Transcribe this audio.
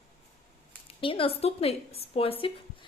І наступний спосіб.